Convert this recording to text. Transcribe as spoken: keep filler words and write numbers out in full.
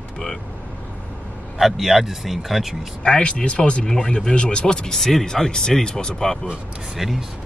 But I, yeah, I just seen countries. Actually, it's supposed to be more individual. It's supposed to be cities. I think cities supposed to pop up. Cities?